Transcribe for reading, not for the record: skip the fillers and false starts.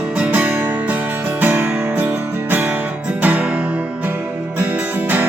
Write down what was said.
(no speech)